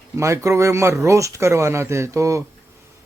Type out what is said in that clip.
માઇક્રોવેવમાં roast કરવાના છે. તો.